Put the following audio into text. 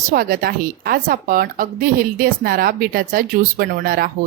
स्वागत आहे. आज आपण अगदी हेल्दी असणारा बीटाचा ज्यूस बनवणार आहोत.